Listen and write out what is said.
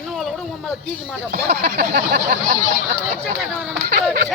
இன்னும் கூட உன் மேல கீக்க மாட்டேன்.